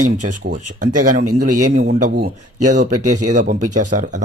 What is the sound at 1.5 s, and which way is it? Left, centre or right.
Speech, right.